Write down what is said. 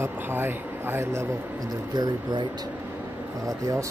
Up high, eye level, and they're very bright. They also